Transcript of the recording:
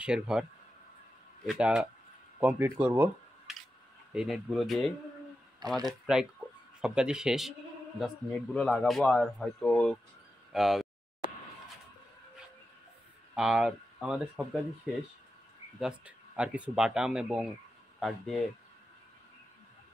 ঘর, এটা কমপ্লিট করব এই নেটগুলো দিয়ে। আমাদের প্রায় সব কাজই শেষ, জাস্ট নেটগুলো লাগাবো আর হয়তো আর আমাদের সব কাজই শেষ, জাস্ট আর কিছু বাটাম এবং কাঠ দিয়ে।